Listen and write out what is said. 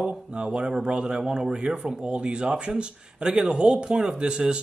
Now, whatever brow that I want over here from all these options. And again, the whole point of this is